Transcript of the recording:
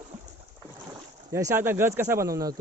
यशा, आता गज कसा बनवणार तू?